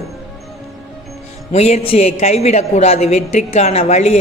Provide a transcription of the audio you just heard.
முயற்சியை கைவிடக்கூடாது. வெற்றிக்கான வழியை.